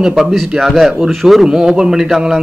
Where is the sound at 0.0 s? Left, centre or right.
Centre.